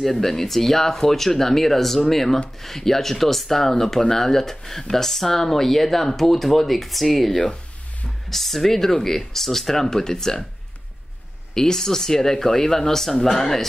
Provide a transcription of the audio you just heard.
Sljedbenici. Ja hoću da mi razumijemo, ja ću to stalno ponavljati, da samo jedan put vodi k cilju. Svi drugi su stranputice. Isus je rekao, Ivan 8.12.